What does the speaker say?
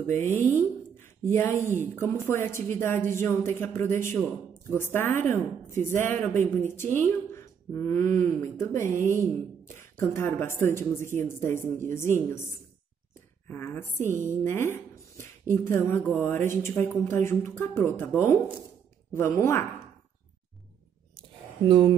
Bem? E aí, como foi a atividade de ontem que a Pro deixou? Gostaram? Fizeram bem bonitinho? Muito bem. Cantaram bastante a musiquinha dos 10 índiozinhos? Ah, sim, né? Então agora a gente vai contar junto com a Pro, tá bom? Vamos lá!